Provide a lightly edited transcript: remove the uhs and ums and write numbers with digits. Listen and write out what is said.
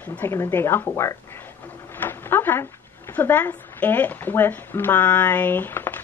I'm taking a day off of work. Okay, so that's it with my